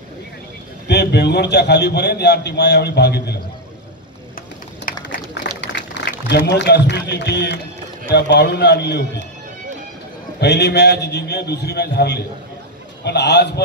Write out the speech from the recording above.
ते बेंगलोरच्या खालीपर्यंत या टीमा यावेळी भाग घेतलेला. जम्मू काश्मीरची टीम त्या बाळून आणली होती. पहिली मॅच जिंकले, दुसरी मॅच हारले, पण आज पण.